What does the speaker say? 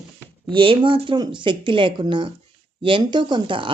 ఏమాత్రం శక్తి లేకున్నా ఎంతో కొంత.